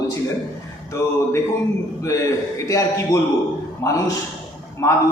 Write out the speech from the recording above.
বলছিলেন। তো দেখুন, এটা আর কি বলবো, মানুষ মা।